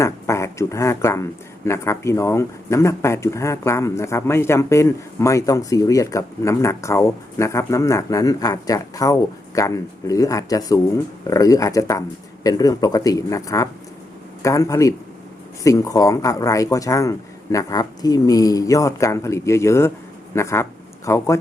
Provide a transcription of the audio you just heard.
หนัก 8.5 กรัมนะครับพี่น้องน้ำหนัก 8.5 กรัมนะครับไม่จำเป็นไม่ต้องซีเรียสกับน้ำหนักเขานะครับ น้ำหนักนั้นอาจจะเท่ากัน หรืออาจจะสูงหรืออาจจะต่ำเป็นเรื่องปกตินะครับ การผลิต สิ่งของอะไรก็ช่างนะครับ ที่มียอดการผลิตเยอะๆนะครับเขาก็